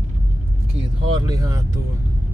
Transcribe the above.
Két Harley hátul.